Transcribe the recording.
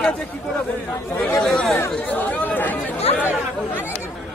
কি করে?